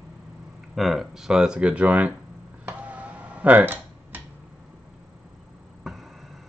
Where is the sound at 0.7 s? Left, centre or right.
Centre.